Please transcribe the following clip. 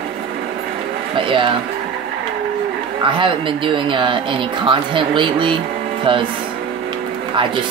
But yeah, I haven't been doing any content lately because I just